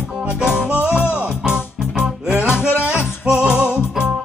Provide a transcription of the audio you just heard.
I got more than I could ask for.